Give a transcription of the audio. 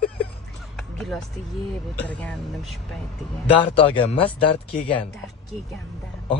Gilosni yeb o'tirgandim shu paytiga. Dard olgan emas, dard kelgan. Dard kelganda.